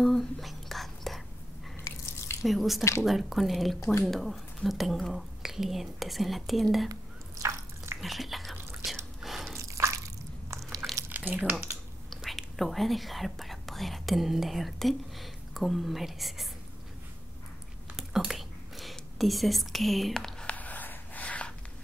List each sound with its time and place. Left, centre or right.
0.0 s whispering: centre
1.9 s drip: left
2.4 s speech: centre
7.4 s drip: right
8.0 s speech: centre
8.8 s a sound: centre
9.6 s drip: right
11.1 s a sound: right
12.1 s speech: centre
17.9 s whispering: centre
20.5 s a sound: centre